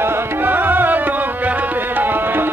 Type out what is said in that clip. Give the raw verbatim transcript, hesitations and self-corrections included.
काबू कर।